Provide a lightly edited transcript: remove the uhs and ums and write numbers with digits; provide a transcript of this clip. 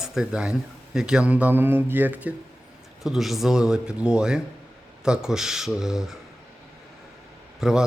День, як я на даному об'єкті. Тут уже залили підлоги. Також привезли.